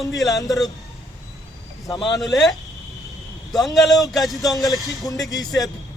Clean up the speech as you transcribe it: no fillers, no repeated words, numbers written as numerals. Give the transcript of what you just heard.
ఉంది, ఇలా అందరూ సమానులే. దొంగలు గజ దొంగలకి గుండె గీసే.